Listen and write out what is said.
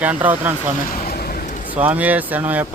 Enter అవుతున్నాను స్వామి. స్వామి శరణమయ్యప్ప.